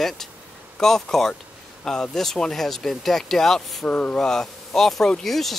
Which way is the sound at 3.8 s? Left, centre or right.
Left.